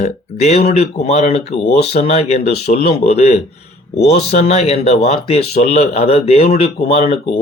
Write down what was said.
தேவனுடைய குமாரனுக்கு ஓசன்னா என்று சொல்லும்போது ஓசன்னா என்ற வார்த்தையை சொல்ல, அதாவது தேவனுடைய குமாரனுக்கு.